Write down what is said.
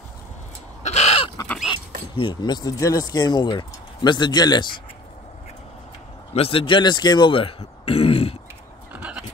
Here, Mr. Jealous came over. Mr. Jealous. Mr. Jealous came over.